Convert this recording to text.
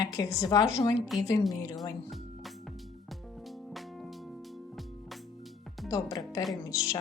Ніяких зважувань і вимірювань. Добре перемішаю.